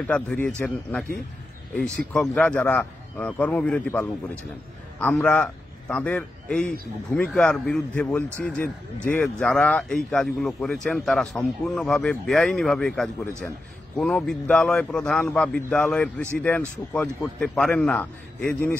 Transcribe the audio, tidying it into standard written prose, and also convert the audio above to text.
Letter ধরিয়েছেন নাকি এই শিক্ষকরা যারা কর্মবিরতি পালন করেছিলেন। আমরা তাদের এই ভূমিকার বিরুদ্ধে বলছি যে যারা এই কাজগুলো করেছেন তারা সম্পূর্ণভাবে বেআইনিভাবে এই কাজ করেছেন। কোনো বিদ্যালয় প্রধান বা বিদ্যালয়ের president show cause করতে পারেন না। এ জিনিস।